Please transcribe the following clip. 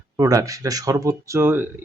Product সেটা সর্বোচ্চ।